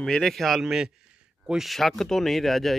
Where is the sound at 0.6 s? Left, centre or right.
Centre.